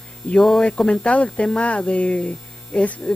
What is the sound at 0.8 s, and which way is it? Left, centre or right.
Speech, centre.